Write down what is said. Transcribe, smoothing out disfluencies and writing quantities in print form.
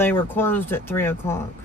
They were closed at 3 o'clock.